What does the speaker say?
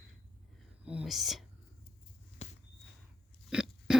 Ось.